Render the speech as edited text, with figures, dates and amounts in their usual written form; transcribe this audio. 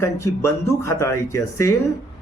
बंदूक हाताळायची असेल.